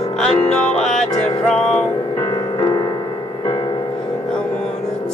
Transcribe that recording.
I know I did wrong. I wanna.